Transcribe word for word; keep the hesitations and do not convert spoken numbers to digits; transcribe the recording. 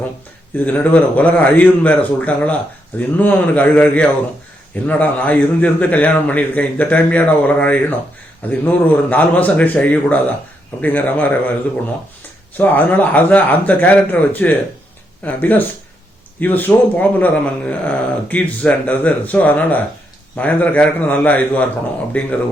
இதுக்கு நடுவர் உலகம் அழியும் வேற சொல்லிட்டாங்களா, அது இன்னும் அவனுக்கு அழுகழுகையாக வரும். என்னடா நான் இருந்து இருந்து கல்யாணம் பண்ணியிருக்கேன், இந்த டைம்லையாடா உலகம் அழியணும், அது இன்னொரு ஒரு நாலு மாதம் கழிச்சு அழியக்கூடாதா அப்படிங்கிற மாதிரி அவன் இது பண்ணுவான். ஸோ அதனால் அதை அந்த கேரக்டரை வச்சு, because he was so popular among kids and other, so அதனால் மகேந்திரா கேரக்டர் நல்லா இதுவாக இருக்கணும் அப்படிங்கிற.